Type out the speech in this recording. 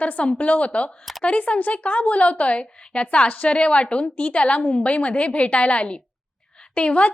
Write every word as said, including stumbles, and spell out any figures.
तर संपलं होतं, तरी संजय का बोलावतोय याचं आश्चर्य वाटून ती त्याला मुंबईमध्ये भेटायला आली. तेव्हा.